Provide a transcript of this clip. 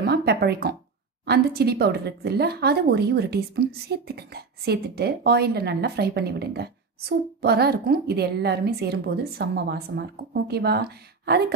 பெப்பரிக்கான் அந்த chilli powder இருக்குதுல்ல, அதை ஒரே ஒரு டீஸ்பூன் சேர்த்துக்கோங்க. சேர்த்துட்டு ஆயிலில் நல்லா ஃப்ரை பண்ணி விடுங்க. சூப்பராக இருக்கும். இது எல்லாருமே சேரும்போது செம்ம வாசமாக இருக்கும். ஓகேவா? அதுக்கு.